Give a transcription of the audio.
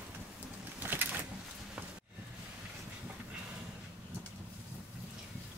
(no speech)